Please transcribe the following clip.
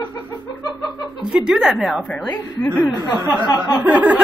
You can do that now, apparently.